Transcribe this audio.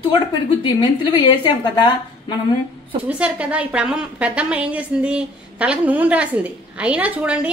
కూడా పెరుగుద్ది, మెంతులు వేసాం కదా మనము. చూశారు కదా, ఇప్పుడు పెద్దమ్మ ఏం చేసింది, తలకు నూనె రాసింది. అయినా చూడండి.